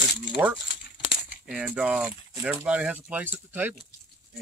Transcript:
As we work, and everybody has a place at the table.